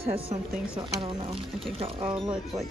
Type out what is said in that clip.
Has something, so I don't know. I think I'll look like.